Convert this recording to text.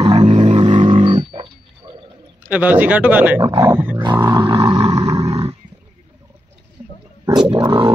ए भाऊजी काटू का नाही?